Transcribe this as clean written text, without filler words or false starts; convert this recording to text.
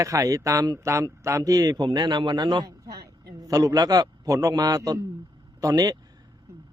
ไขตามที่ผมแนะนำวันนั้นเนาะ ใช่ใช่เออ สรุปแล้วก็ผลออกมาตอนนี้